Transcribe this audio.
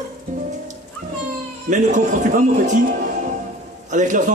Mais ne comprends-tu pas, mon petit? Avec l'argent.